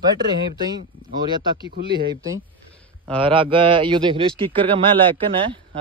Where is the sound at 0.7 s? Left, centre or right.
Centre.